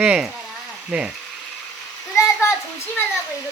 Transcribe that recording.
네. 그래서 조심하라고.